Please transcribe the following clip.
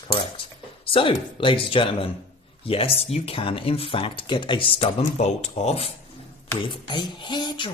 Correct. So, ladies and gentlemen, yes, you can in fact get a stubborn bolt off with a hairdryer.